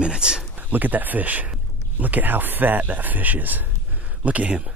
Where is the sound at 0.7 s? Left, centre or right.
Right.